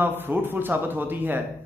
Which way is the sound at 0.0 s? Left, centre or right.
Right.